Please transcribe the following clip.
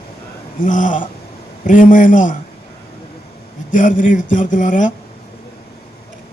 నా ప్రియమైన విద్యార్థిని విద్యార్థులారా.